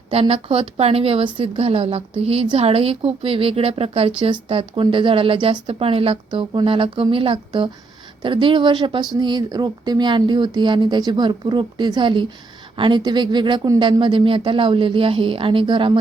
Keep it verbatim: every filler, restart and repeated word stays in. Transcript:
त्यांना खत पाणी व्यवस्थित घालावं लागतं. ही झाडंही खूप वेगवेगळ्या प्रकारची असतात. कोणत्या झाडाला जास्त पाणी लागतं, कोणाला कमी लागतं. तर दीड वर्षापासून ही रोपटे मी आणली होती आणि त्याची भरपूर रोपटी झाली आणि ते वेगवेगळ्या कुंड्यांमध्ये मी आता लावलेली आहे आणि घरामध्ये.